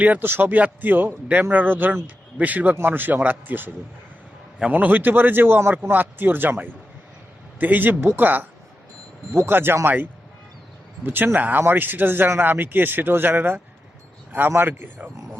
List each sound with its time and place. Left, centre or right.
0.0 s a man's voice: right
4.7 s a man's voice: right
14.7 s a man's voice: right